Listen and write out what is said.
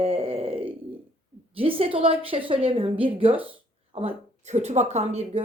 Cinsiyet olarak bir şey söyleyemiyorum. Bir göz ama kötü bakan bir göz.